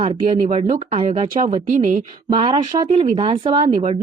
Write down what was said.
भारतीय निवडणूक आयोगाच्या वतीने महाराष्ट्रातील विधानसभा निवडणूक.